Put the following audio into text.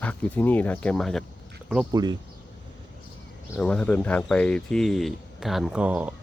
พักอยู่ที่นี่นะแกมาจากลพบุรี แต่ว่าถ้าเดินทางไปที่การก็